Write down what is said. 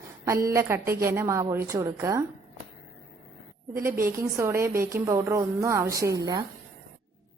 നല്ല കട്ടിക്ക് തന്നെ മാവ് ഒഴിച്ചു കൊടുക്കുക. ഇതിൽ ബേക്കിംഗ് സോഡയോ ബേക്കിംഗ് പൗഡറോ ഒന്നും ആവശ്യമില്ല.